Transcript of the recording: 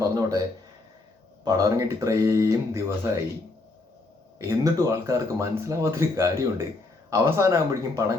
പറഞ്ഞോട്ടെ, പടം ഇറങ്ങിയിട്ട് ഇത്രയും ദിവസമായി, എന്നിട്ടും ആൾക്കാർക്ക് മനസ്സിലാവാത്തൊരു കാര്യമുണ്ട്. അവസാനമാകുമ്പോഴേക്കും പടം.